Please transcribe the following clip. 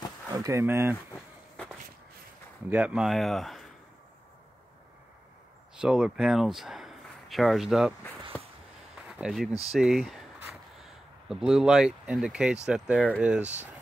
Okay, man, I've got my solar panels charged up. As you can see, the blue light indicates that there is